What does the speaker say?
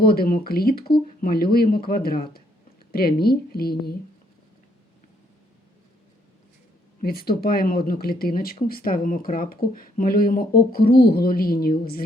Вводимо клітку, малюємо квадрат. Прямі лінії. Відступаємо одну клітиночку, ставимо крапку, малюємо округлу лінію.